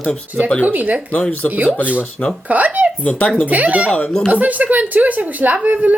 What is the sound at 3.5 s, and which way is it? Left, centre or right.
A woman's voice, right.